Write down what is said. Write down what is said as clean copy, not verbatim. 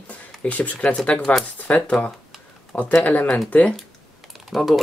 Jak się przekręca tak warstwę, to o te elementy mogą